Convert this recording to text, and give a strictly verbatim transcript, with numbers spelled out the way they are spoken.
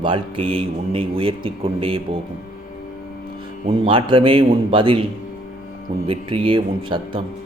வாழ்க்கையை உன்னை உயர்த்தி கொண்டே போகும். உன் மாற்றமே உன் பதில், உன் வெற்றியே உன் சத்தம்.